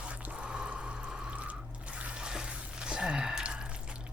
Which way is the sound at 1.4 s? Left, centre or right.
Right.